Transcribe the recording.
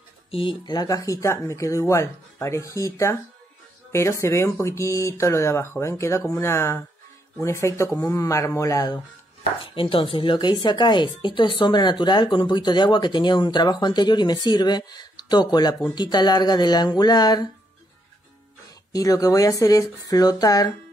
Y la cajita me quedó igual, parejita, pero se ve un poquitito lo de abajo, ¿ven? Queda como un efecto como un marmolado. Entonces lo que hice acá es, esto es sombra natural con un poquito de agua que tenía un trabajo anterior y me sirve. Toco la puntita larga del angular y lo que voy a hacer es flotar.